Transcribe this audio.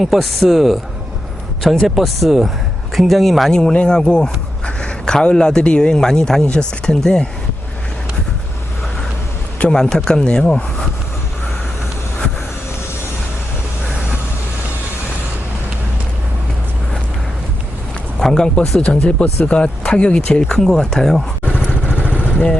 버스, 전세버스 굉장히 많이 운행하고 가을 나들이 여행 많이 다니셨을 텐데 좀 안타깝네요. 관광버스, 전세버스가 타격이 제일 큰 것 같아요. 네,